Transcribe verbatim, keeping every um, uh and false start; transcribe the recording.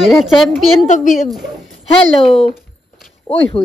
मेरा चैंपियन तो भी। हेलो, ओए होए।